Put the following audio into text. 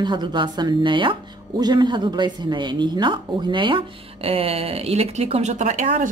هاد البلاصة من هنايا وجا من هاد البلايص هنا، يعني هنا وهنايا. الا قلت لكم جات رائعة.